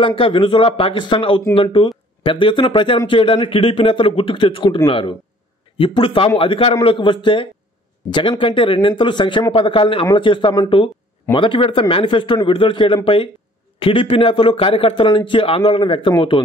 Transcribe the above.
లంక, వెనుజులా, పాకిస్తాన్ అవుతుందంటూ పెద్ద ఎత్తున ప్రచారం చేయడాన్ని టీడీపీ నేతలు గుర్తుకు తెచ్చుకుంటున్నారు. ఇప్పుడు తాము అధికారంలోకి వస్తే జగన్ కంటే రెండింతలు సంక్షేమ పథకాలను అమలు చేస్తామంటూ మొదటి విడత మేనిఫెస్టోను విడుదల చేయడంపై టీడీపీ నేతలు, కార్యకర్తల నుంచి ఆందోళన వ్యక్తమవుతోంది.